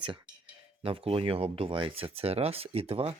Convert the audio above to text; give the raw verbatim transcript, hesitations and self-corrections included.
Навколо нього обдувається. Це раз і два.